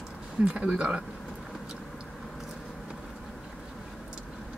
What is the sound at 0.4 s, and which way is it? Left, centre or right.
Speech, centre.